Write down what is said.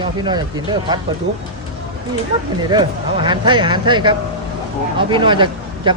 เอาพี่น้องอยากกินเด้อผัดปลาดุก นี่มัดกันนี่เด้อเอาอาหารไทยอาหารไทยครับ เอาพี่น้องจาก